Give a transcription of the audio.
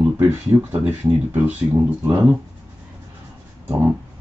Perfil, que está definido pelo segundo plano. Então,